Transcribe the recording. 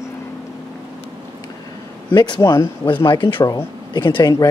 Mix 1 was my control. It contained